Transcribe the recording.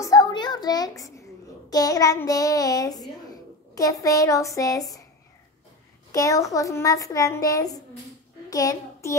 Dinosaurio Rex, qué grande es, qué feroz es, qué ojos más grandes que tiene.